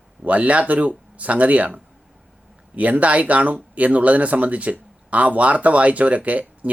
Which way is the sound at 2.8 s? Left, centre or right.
Right.